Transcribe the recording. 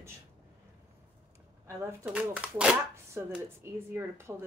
I left a little flap so that it's easier to pull